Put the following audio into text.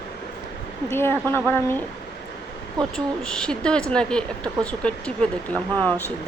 দিয়ে এখন আবার আমি কচু সিদ্ধ হয়েছে নাকি একটা কচুকে টিপে দেখলাম, হ্যাঁ সিদ্ধ।